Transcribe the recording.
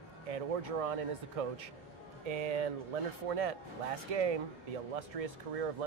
Ed Orgeron in as the coach, and Leonard Fournette, last game, the illustrious career of